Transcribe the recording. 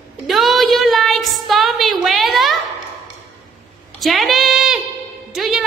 Do you like stormy weather? Jenny, do you